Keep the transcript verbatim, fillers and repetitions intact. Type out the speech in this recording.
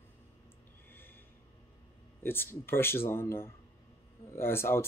It's pressure's on now. As I would.